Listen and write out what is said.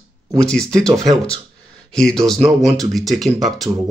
With his state of health, he does not want to be taken back to Rwanda.